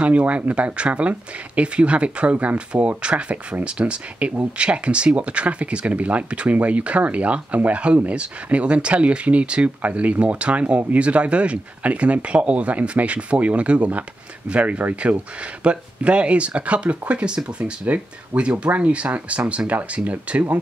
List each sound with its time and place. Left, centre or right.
0.0 s speech: right